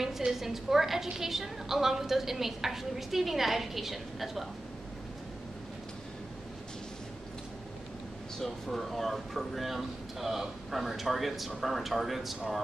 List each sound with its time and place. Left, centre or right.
0.3 s a woman's voice: centre
8.4 s speech: centre